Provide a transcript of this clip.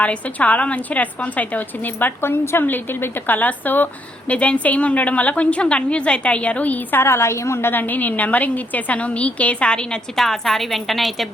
సారీస్ చాలా మంచి రెస్పాన్స్ అయితే వచ్చింది. బట్ కొంచెం little bit colours, designs ఏమి ఉండడం వల్ల కొంచెం కన్ఫ్యూజ్ అయితే అయ్యారు. ఈసారి అలా ఏమి ఉండదండి. నేను నెంబరింగ్ ఇచ్చేసాను. మీకు ఏ శారీ నచ్చితే ఆ శారీ వెంటనే అయితే.